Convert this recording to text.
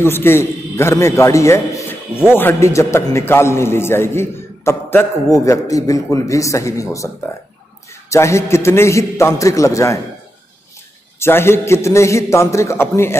उसके घर में गाड़ी है, वो हड्डी जब तक निकाल नहीं ली जाएगी तब तक वो व्यक्ति बिल्कुल भी सही नहीं हो सकता है। चाहे कितने ही तांत्रिक लग जाएं, चाहे कितने ही तांत्रिक अपनी।